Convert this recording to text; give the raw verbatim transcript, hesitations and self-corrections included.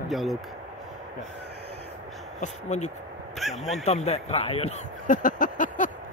Gyalog. Ja. Azt mondjuk nem mondtam, de rájön.